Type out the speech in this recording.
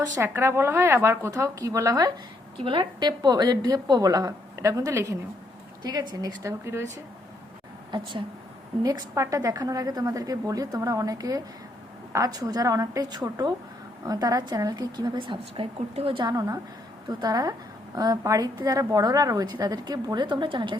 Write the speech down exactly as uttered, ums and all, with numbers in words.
স্যাকরা বলা হয়, আবার কোথাও কি বলা হয়, কি বলা হয়, টেপ্পো, ঢেপ্পো বলা হয়। এটা কিন্তু লিখে নিও, ঠিক আছে? নেক্সট দেখো কি রয়েছে। আচ্ছা, নেক্সট পার্টটা দেখানোর আগে তোমাদেরকে বলি, তোমরা অনেকে আছো যারা অনেকটাই ছোট, তারা চ্যানেলকে কিভাবে সাবস্ক্রাইব করতে হয় জানো না। তো তারা বাড়িতে যারা বড়রা রয়েছে তাদেরকে বলে তোমরা চ্যানেলটা।